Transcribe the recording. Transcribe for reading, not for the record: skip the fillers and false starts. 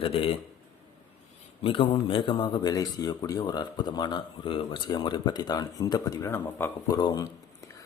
மிகவும் வேகமாக வேலை செய்யக்கூடிய ஒரு அற்புதமான ஒரு வசிய முறை பற்றி தான் இந்த பதிவில் நம்ம பார்க்க போகிறோம்.